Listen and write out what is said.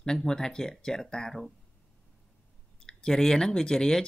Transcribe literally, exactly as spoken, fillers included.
នឹងឈ្មោះថាជាចរតារោគ។ ជារាហ្នឹងវាជារា។